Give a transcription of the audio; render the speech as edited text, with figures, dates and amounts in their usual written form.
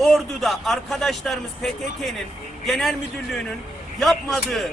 Ordu'da arkadaşlarımız PTT'nin genel müdürlüğünün yapmadığı